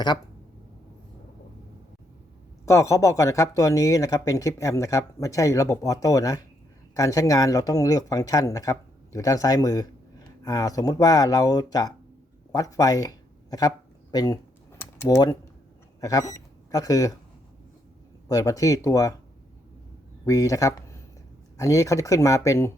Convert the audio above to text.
นะครับ ก็ขอบอกก่อนนะครับตัวนี้นะครับเป็น clip amp นะครับไม่ใช่ระบบ auto นะ การใช้งานเราต้องเลือกฟังก์ชันนะครับ อยู่ด้านซ้ายมือสมมุติว่าเราจะวัดไฟนะครับเป็นโวลต์นะครับ ก็คือเปิดมาที่ตัว V นะครับ อันนี้เขาจะขึ้นมาเป็น